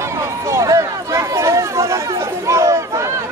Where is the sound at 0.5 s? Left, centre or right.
Right.